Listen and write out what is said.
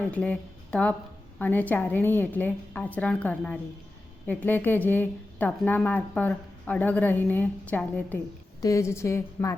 એટલે તપ અને ચારિણી એટલે આચરણ કરનારી, એટલે કે જે તપના માર્ગ પર અડગ રહીને ચાલે તે જ છે.